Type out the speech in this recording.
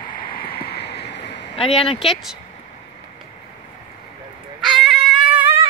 Ariana, catch.